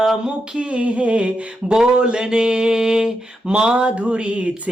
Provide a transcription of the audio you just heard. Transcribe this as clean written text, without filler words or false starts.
मुखी हे बोलणे माधुरीचे.